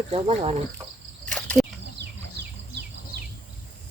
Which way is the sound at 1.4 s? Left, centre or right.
Centre.